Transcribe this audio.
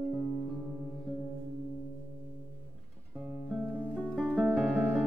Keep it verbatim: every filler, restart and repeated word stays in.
(no speech)